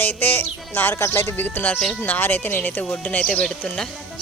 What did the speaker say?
అయితే నారు కట్టలు అయితే బిగుతున్నారు ఫ్రెండ్స్. నారైతే నేనైతే ఒడ్డునైతే పెడుతున్నా.